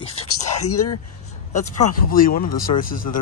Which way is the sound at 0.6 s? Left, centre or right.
Left.